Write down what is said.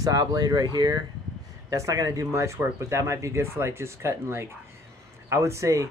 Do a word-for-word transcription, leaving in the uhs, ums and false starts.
Saw blade right here. That's not gonna do much work, but that might be good for like just cutting, like, I would say.